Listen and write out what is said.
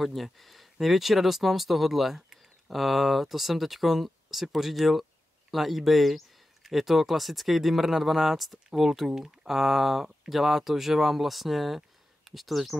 Hodně. Největší radost mám z tohodle. To jsem teďkon si pořídil na eBay. Je to klasický dimmer na 12 V a dělá to, že vám vlastně, když to teď